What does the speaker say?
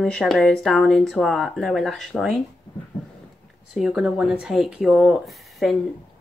The shadows down into our lower lash line. So you're going to want to take your thin